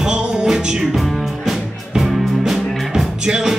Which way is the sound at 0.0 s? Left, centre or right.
Right.